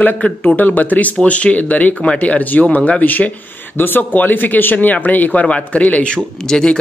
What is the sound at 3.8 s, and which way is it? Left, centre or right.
Speech, left.